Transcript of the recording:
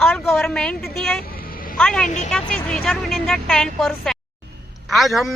All government, the all handicaps is reserved in the 10%. आज हमने।